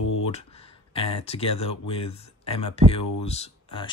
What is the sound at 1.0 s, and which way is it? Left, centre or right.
Speech, centre.